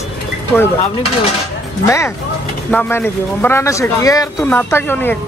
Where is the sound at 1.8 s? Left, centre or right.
Centre.